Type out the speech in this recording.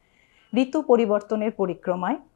ঋতু পরিবর্তনের পরিক্রমায়।